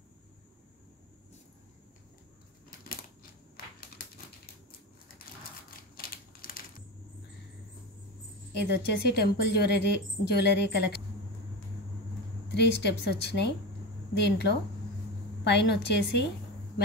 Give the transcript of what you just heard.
ఇది వచ్చేసి temple jewellery collection. 3 steps వచ్చినాయి దీంట్లో. పైన వచ్చేసి.